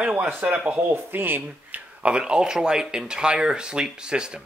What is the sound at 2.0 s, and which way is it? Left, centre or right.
Speech, right.